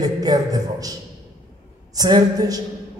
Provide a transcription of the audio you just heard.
quer de vós. Certes.